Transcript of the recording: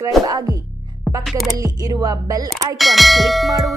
ಆಗಿ ಪಕ್ಕದಲ್ಲಿ ಇರುವ bell icon click ಮಾಡುವುದು.